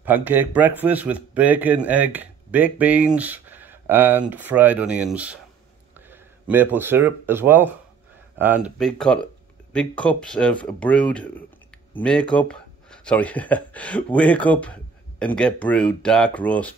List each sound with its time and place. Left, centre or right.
0.0 s a man's voice: centre